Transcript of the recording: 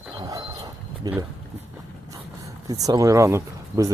Під самий ранок без.